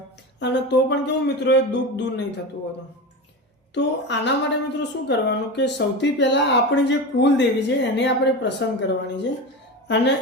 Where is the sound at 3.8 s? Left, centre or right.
Left.